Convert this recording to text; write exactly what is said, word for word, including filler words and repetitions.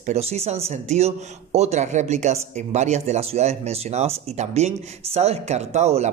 Pero sí se han sentido otras réplicas en varias de las ciudades mencionadas y también se ha descartado la